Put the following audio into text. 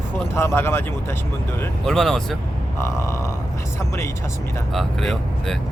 후원 다 마감하지 못하신 분들 얼마 남았어요? 3분의 2 찼습니다. 아, 그래요? 네.